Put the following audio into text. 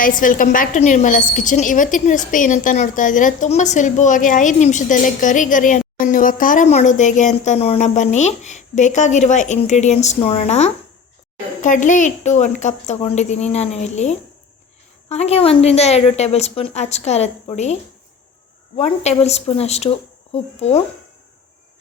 Guys, welcome back to Nirmala's Kitchen. ಇವತ್ತಿನ recipe ಏನಂತ ನೋಡ್ತಾ ಇದ್ದೀರಾ? ತುಂಬ ಸುಲಭವಾಗಿ 5 ನಿಮಿಷದಲ್ಲೇ ಗರಿ ಗರಿ ಅನ್ನುವ ಖಾರ ಮಾಡೋದು ಹೇಗೆ ಅಂತ ನೋಡೋಣ ಬನ್ನಿ. ಬೇಕಾಗಿರುವ ಇಂಗ್ರೀಡಿಯೆಂಟ್ಸ್ ನೋಡೋಣ. ಕಡಲೆ ಹಿಟ್ಟು 1 ಕಪ್ ತೊಗೊಂಡಿದ್ದೀನಿ ನಾನು ಇಲ್ಲಿ. ಹಾಗೆ 1ರಿಂದ 2 ಟೇಬಲ್ ಸ್ಪೂನ್ ಅಚ್ಚ ಖಾರದ ಪುಡಿ, 1 ಟೇಬಲ್ ಸ್ಪೂನಷ್ಟು ಉಪ್ಪು.